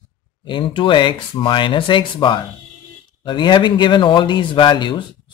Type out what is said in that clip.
into x minus x bar. Now we have been given all these values.